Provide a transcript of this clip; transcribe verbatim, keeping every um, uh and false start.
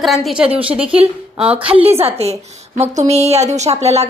संक्रांतीच्या दिवशी देखील खाल्ली जाते. मग तुम्ही या दिवशी आपल्याला.